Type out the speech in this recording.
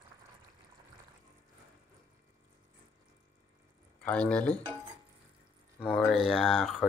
Finally মোৰ এয়া।